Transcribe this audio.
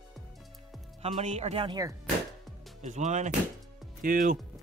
How many are down here? There's 1, 2,